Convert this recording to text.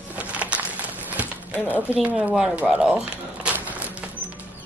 I'm opening my water bottle.